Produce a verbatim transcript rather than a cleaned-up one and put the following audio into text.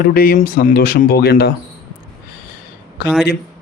ആരുടെയും സന്തോഷം പോകേണ്ട കാര്യം.